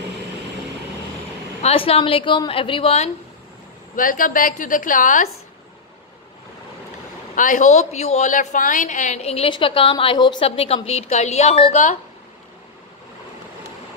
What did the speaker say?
अस्सलाम वालेकुम everyone, welcome back to the class. I hope you all are fine and English का काम I hope सबने complete कर लिया होगा।